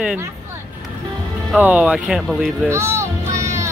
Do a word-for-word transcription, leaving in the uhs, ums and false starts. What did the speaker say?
Oh, I can't believe this. Oh, wow.